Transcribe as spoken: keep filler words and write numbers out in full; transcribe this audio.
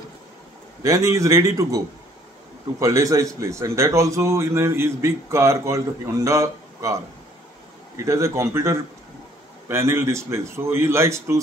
Then he is ready to go to Phaldesai's place, and that also in a, his big car called Honda car. It has a computer panel display, so he likes to.